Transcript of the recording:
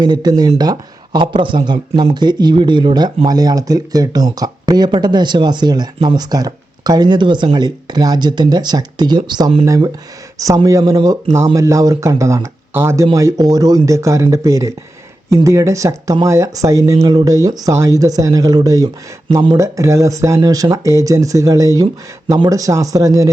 Minute നീണ്ട ആ പ്രസംഗം നമുക്ക് ഈ വീഡിയോയിലൂടെ മലയാളത്തിൽ കേട്ടു നോക്കാം. പ്രിയപ്പെട്ട ദേശവാസികളെ, നമസ്കാരം. കഴിഞ്ഞ ദിവസങ്ങളിൽ രാജ്യത്തിന്റെ ശക്തിയും സംയമനവും നാം എല്ലാവരും കണ്ടതാണ്. ആദ്യമായി ഓരോ ഇന്ത്യക്കാരന്റെ പേരിൽ ഇന്ത്യയുടെ ശക്തമായ സൈന്യങ്ങളുടെയും സായുധ സേനകളുടെയും നമ്മുടെ രഹസ്യാന്വേഷണ ഏജൻസികളെയും നമ്മുടെ ശാസ്ത്രജ്ഞരെയും.